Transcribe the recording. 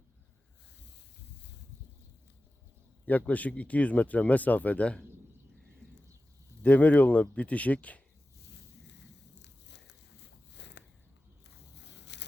Yaklaşık 200 metre mesafede demiryoluna bitişik.